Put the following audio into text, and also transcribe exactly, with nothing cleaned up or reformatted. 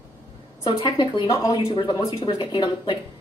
So technically, not all YouTubers, but most YouTubers get paid on, like,